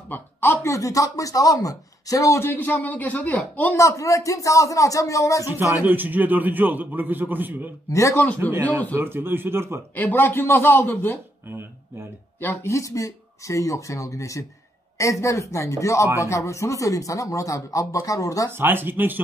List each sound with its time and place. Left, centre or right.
0.1 s speech: left
2.4 s a man's voice: left
3.7 s speech: left
5.9 s a man's voice: right
7.9 s speech: left
8.4 s a man's voice: right
9.9 s a man's voice: left
12.4 s speech: left
18.6 s a man's voice: right